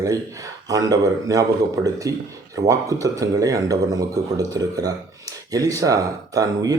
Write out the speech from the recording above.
ஆண்டவர் ஞாபகப்படுத்தி வாக்குத்தத்தங்களை ஆண்டவர் நமக்கு கொடுத்திருக்கிறார். எலிசா தான் உயிர்.